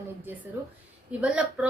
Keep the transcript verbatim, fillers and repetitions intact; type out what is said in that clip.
చేశారు. ఇవల్ల.